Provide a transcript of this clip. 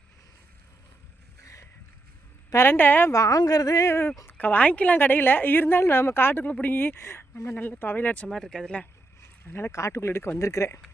பிரண்டை வாங்கிறது வாங்கிக்கலாம் கடையில், இருந்தாலும் நம்ம காட்டுக்குள்ளே பிடுங்கி நம்ம நல்ல துவையல் அடிச்ச மாதிரி இருக்காதுல்ல, அதனால் காட்டுக்குள்ளே எடுக்க வந்திருக்கிறேன்.